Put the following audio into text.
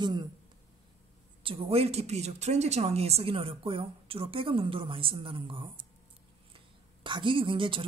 즉 OLTP, 즉 transaction 환경에 쓰기는 어렵고요. 주로 백업 용도로 많이 쓴다는 거. 가격이 굉장히 저렴.